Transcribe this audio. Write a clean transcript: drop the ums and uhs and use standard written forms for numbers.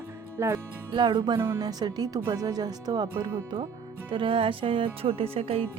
लाडू बनवण्यासाठी तुपाचा जास्त वापर होतो. तर अशा या छोट्याशा काही.